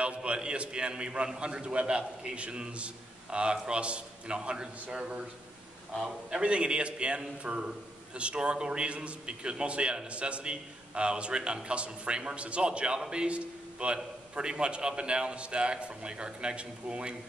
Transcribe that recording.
But ESPN, we run hundreds of web applications across hundreds of servers. Everything at ESPN, for historical reasons, because mostly out of necessity, was written on custom frameworks. It's all Java-based, but pretty much up and down the stack from like our connection pooling.